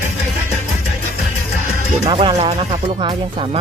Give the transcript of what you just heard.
หรือมากกว่านั้นแล้วนะคะคุณลูกค้ายังสามารถ